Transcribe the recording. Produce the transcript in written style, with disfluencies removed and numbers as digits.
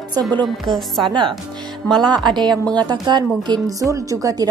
Sebelum ke sana. Malah ada yang mengatakan mungkin Zul juga tidak.